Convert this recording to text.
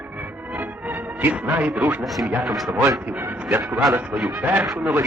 Тісна і дружна сім'я комсомольців святкувала свою першу новорічну.